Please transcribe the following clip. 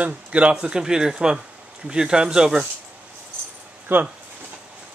Get off the computer. Come on. Computer time's over. Come on.